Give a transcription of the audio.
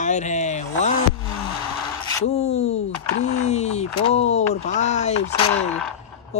हैं 1 2 3 4 5 6।